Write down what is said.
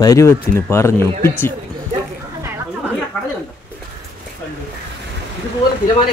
പരുവത്തിന് പറഞ്ഞൊപ്പിച്ച്. ഇതുപോലെ തിരമാല.